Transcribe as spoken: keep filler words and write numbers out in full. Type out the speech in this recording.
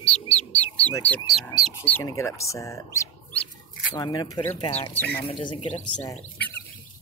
Look at that. She's gonna get upset. So I'm gonna put her back so Mama doesn't get upset.